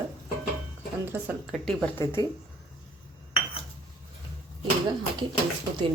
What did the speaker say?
ಅಂದ್ರೆ ಸ್ವಲ್ಪ ಗಟ್ಟಿ ಬರ್ತೈತಿ. ಈಗ ಹಾಕಿ ಕಲಿಸ್ಕೊತೀನಿ.